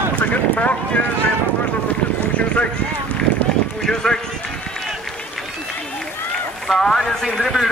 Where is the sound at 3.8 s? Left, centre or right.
Centre.